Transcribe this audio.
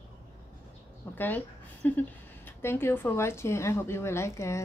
Okay? Thank you for watching. I hope you will like it.